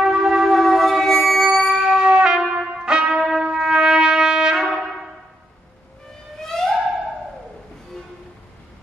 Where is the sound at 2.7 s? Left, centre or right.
Centre.